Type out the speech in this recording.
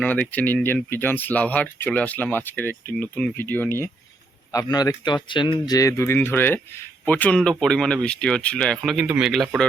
আপনারা দেখছেন Indian pigeons লাভার। চলে আসলাম আজকের একটি নতুন ভিডিও নিয়ে। আপনারা দেখতে পাচ্ছেন যে দুদিন ধরে প্রচণ্ড পরিমাণে বৃষ্টি হচ্ছিল, এখনও কিন্তু মেঘলা করে।